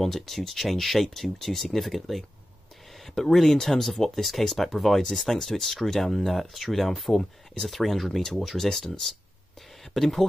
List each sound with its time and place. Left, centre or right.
0.0 s speech: centre
9.9 s speech: centre